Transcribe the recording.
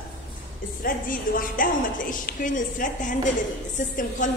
ال thread دي لوحدها وما تلاقيش kernel thread ت handle ال system call.